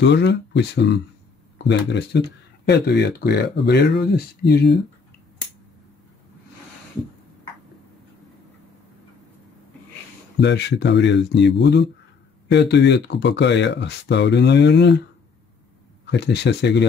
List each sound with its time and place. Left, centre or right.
0.0 s speech: left
10.4 s speech: left
16.1 s speech: left